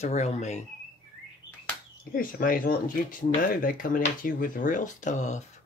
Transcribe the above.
The real me. Somebody's wanting you to know they're coming at you with real stuff.